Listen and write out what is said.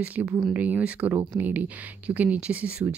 इसलिए भून रही हूँ, इसको रोक नहीं रही क्योंकि नीचे से सूजी।